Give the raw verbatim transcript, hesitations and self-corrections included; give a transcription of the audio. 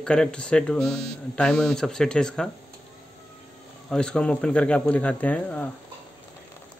Correct set time एवं subset है इसका, और इसको हम ओपन करके आपको दिखाते हैं।